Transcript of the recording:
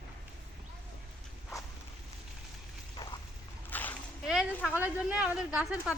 এই যে ছাগলের জন্য আমাদের গাছের পাতা।